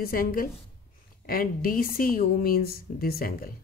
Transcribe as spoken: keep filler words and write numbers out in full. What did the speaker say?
This angle, and D C O means this angle.